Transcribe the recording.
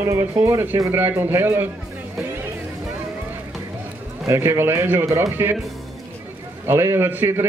Noch wat foar, dat sille we direkt ûnthelle. En dan kinne we lêze wat derop stiet. Allinnich it stiet der.